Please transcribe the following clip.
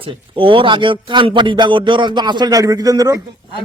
ওর আগে কান পাটি ব্যাগ ওর একদম আসল গাড়ি বের কি।